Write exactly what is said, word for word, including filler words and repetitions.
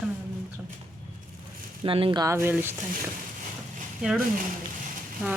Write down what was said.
ನನಗೆ ಆ ವೇಲ್ ಇಷ್ಟ ಆಯಿತು. ಎರಡು ನೀನು ಮಾಡಿ. ಹಾಂ.